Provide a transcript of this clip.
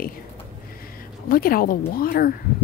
Look at all the water.